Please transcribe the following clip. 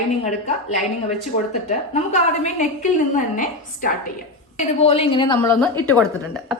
Lining എടുക്കുക, lining വെച്ച് കൊടുത്തിട്ട് നമുക്ക് ആദ്യമേ നെക്കിൽ നിന്ന് തന്നെ സ്റ്റാർട്ട് ചെയ്യാം. ഇതുപോലെ ഇങ്ങനെ നമ്മളൊന്ന് ഇട്ട് കൊടുത്തിട്ടുണ്ട്.